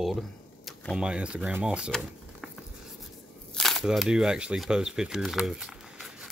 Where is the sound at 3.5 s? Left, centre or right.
Centre.